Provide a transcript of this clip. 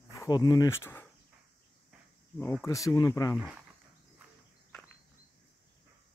Входно нещо. Много красиво направено.